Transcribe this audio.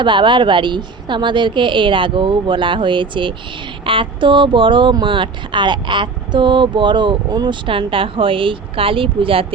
বাবার বাড়ি। আমাদেরকে এর আগেও বলা হয়েছে, এত বড় মাঠ আর এত বড় অনুষ্ঠানটা হয় এই কালী পূজাতে।